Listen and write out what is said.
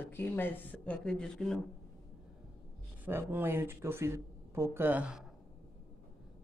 Aqui, mas eu acredito que não. Foi algum erro de que eu fiz pouca.